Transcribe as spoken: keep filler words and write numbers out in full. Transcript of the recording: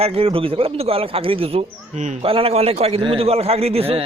খাগড়ি ঢুকিছে। কইলাম, তুমি গলা খাগড়ি দিছু। কয়লা না, অনেক কয় কি তুমি তো গলা খাগড়ি দিছু।